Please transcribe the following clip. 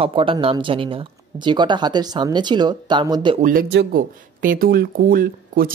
সব কটার নাম জানি না। যে কটা হাতের সামনে ছিল তার মধ্যে উল্লেখযোগ্য তেঁতুল, কুল, কচি।